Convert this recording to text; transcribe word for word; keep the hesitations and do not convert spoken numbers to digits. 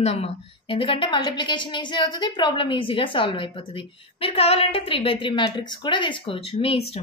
ఎందుకంటే multiplication easy అవుతుంది, problem ఈజీగా సాల్వ్ అయిపోతుంది. మీరు కావాలంటే three by three matrix కూడా తీసుకోవచ్చు, మీ ఇష్టం.